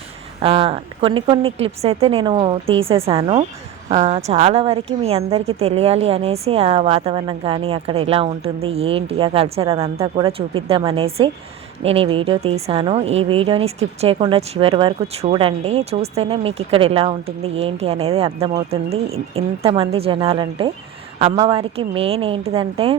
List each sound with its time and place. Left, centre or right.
0.4 s a woman's voice: right